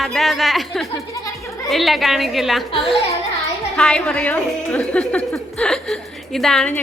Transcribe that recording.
അതെ അതെ, ഇല്ല, കാണിക്കില്ല. ഹായ് പറയൂ. ഇതാണ്.